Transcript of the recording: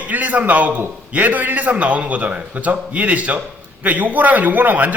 1, 2, 3 나오고 얘도 1, 2, 3 나오는 거잖아요. 그쵸? 이해되시죠? 그러니까 요거랑 요거랑 완전.